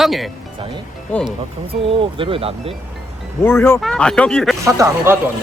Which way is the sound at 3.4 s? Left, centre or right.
Centre.